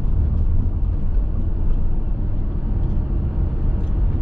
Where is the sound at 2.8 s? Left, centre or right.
Centre.